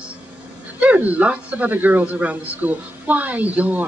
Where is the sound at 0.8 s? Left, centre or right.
Centre.